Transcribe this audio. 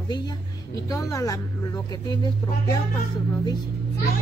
Rodilla y todo lo que tiene estropeado para su rodilla.